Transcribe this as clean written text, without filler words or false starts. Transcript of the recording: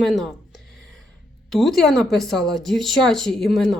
Імена. Тут я написала дівчачі імена.